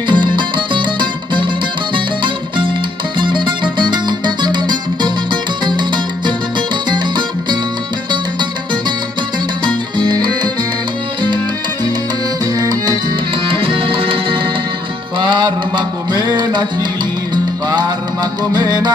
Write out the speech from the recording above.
Φαρμακομένα χείλη, φαρμακομένα.